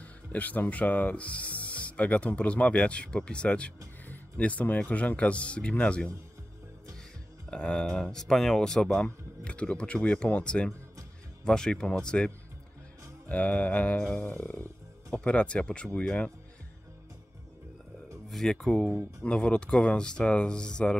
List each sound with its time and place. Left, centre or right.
0.3 s speech: centre
7.5 s speech: centre
13.3 s speech: centre
18.3 s speech: centre